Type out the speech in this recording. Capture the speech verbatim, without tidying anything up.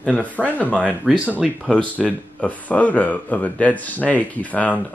And a friend of mine recently posted a photo of a dead snake he found.